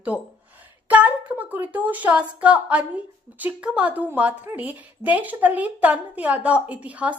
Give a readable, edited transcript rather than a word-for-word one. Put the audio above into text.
ಕಾರ್ಯಕ್ರಮ ಕುರಿತು ಶಾಸಕ ಅನಿಲ್ ಚಿಕ್ಕಮಾದು ಮಾತನಾಡಿ, ದೇಶದಲ್ಲಿ ತನ್ನದೇ ಆದ ಇತಿಹಾಸ.